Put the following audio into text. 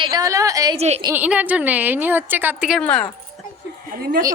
এটা হলো এই যে ইনার জন্য, ইনি হচ্ছে কার্তিকের মা।